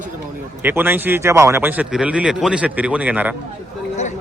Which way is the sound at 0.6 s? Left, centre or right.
Centre.